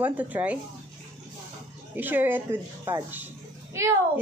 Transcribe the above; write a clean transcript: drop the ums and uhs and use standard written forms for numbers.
Want to try? You share it with Pudge. Ew.